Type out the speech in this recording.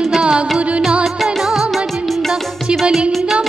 Gurunath ನಾಮದಿಂದ Shivalinga.